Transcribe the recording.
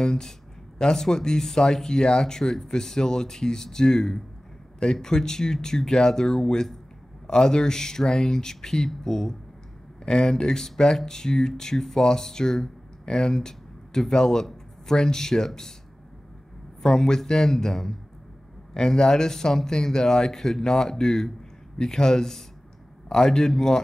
And that's what these psychiatric facilities do. They put you together with other strange people and expect you to foster and develop friendships from within them. And that is something that I could not do because I did